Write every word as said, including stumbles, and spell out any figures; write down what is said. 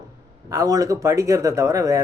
அவங்களுக்கு படிக்கிறத தவிர வேறு.